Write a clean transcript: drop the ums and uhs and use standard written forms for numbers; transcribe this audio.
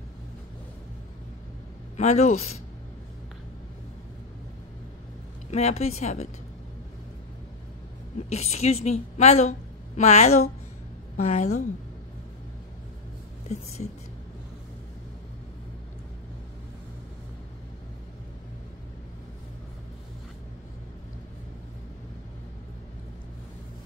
Malush. May I please have it? Excuse me. Milo. Milo. Milo. That's it.